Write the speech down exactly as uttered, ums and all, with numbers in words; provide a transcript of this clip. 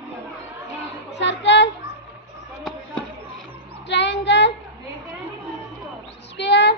Circle, triangle, square.